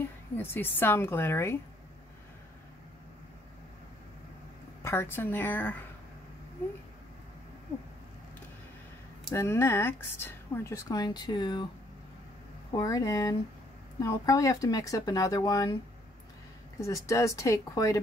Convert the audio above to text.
You can see some glittery parts in there. Then next, we're just going to pour it in. Now we'll probably have to mix up another one because this does take quite a